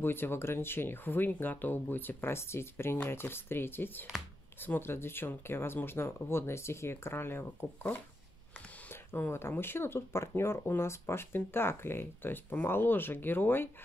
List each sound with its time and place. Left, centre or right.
0.0 s speech: left